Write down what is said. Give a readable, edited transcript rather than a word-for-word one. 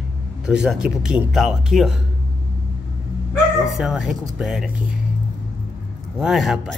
Trouxe aqui pro quintal aqui, ó. Ver se ela recupera aqui. Vai, rapaz.